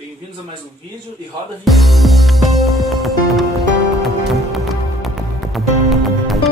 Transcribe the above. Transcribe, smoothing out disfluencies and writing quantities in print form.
Bem-vindos a mais um vídeo e roda a vinheta.